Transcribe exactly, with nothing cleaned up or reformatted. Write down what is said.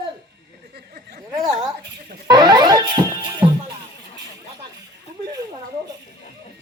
என்னடா? கும்பிடுங்க அதோட.